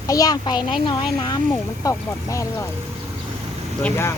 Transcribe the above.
ถ้าย่างไฟน้อยๆ น้ำหมูมันตกหมดไม่อร่อย เคยย่าง